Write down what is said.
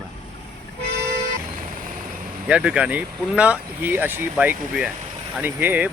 या ठिकाणी पुन्हा ही अशी बाईक उभी आहे आणि हे.